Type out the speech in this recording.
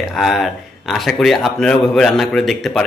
আর আশা করি আপনারাও ওইভাবে রান্না করে দেখতে পারেন।